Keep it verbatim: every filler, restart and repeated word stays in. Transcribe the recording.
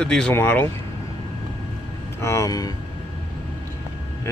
The diesel model. Um,